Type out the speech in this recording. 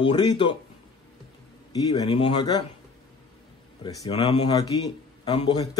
Burrito y venimos acá, presionamos aquí ambos extremos.